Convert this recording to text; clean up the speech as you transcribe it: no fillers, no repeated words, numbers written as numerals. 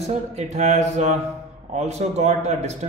It has also got a distance.